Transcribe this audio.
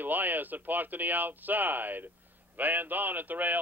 Elias at parked on the outside. Van Don at the rail.